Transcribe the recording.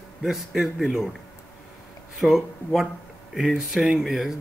This is the load. So what he is saying is